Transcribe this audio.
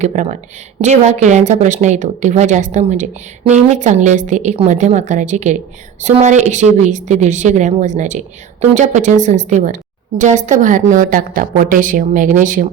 प्रमाण. जेव्हा केळ्यांचा प्रश्न येतो तेव्हा जास्त म्हणजे नेहमीच चांगले असते. एक मध्यम आकाराचे केळे, सुमारे 120 ते 150 ग्रॅम वजनाचे, तुमच्या पचनसंस्थेवर जास्त भार न टाकता पोटॅशियम, मॅग्नेशियम.